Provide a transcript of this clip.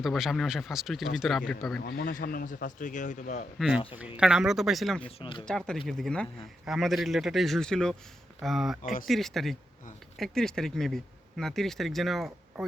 অথবা সামনের মাসের ফার্স্ট উইকের ভিতরে আপডেট পাবেন। আমার মনে হয় সামনের মাসে ফার্স্ট উইকে হয়তো বা আশা করি। কারণ আমরা তো পাইছিলাম নিউজ শোনা যাবে। 4 তারিখের দিকে না? হ্যাঁ। আমাদের লেটারটা ইস্যু হয়েছিল 31 তারিখ। 31 তারিখ মেবি, না 30 তারিখ যেন।